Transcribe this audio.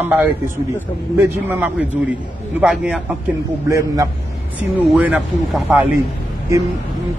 M pa rete sou li. Bedjine mwen m ap redi w li. Nou pa gen ankenn pwoblèm, n ap, si nou wè, n ap toujou ka pale. E m.